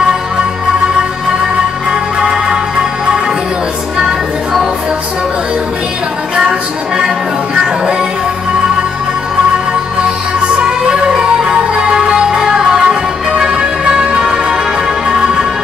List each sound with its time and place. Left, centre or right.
2.1 s music: right
10.6 s music: right
14.2 s music: centre